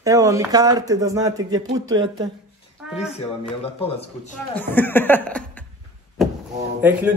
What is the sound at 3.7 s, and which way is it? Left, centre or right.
Speech, centre.